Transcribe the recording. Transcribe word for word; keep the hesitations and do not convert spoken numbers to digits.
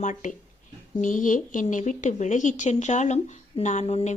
மாட்டேன். நீயே என்னை விட்டு விலகிச் சென்றாலும் நான் உன்னை.